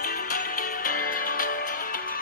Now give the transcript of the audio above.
(no speech)